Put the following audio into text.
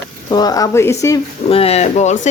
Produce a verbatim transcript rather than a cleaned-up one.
तो अब इसी बॉल से।